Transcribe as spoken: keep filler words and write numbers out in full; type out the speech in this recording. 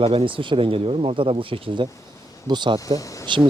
Ben İsviçre'den geliyorum. Orada da bu şekilde bu saatte. Şimdi.